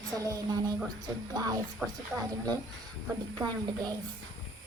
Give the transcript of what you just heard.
വെച്ചാൽ ഞാൻ കുറച്ച് ഗൈസ്, കുറച്ച് കാര്യങ്ങൾ പഠിക്കാനുണ്ട് ഗൈസ്.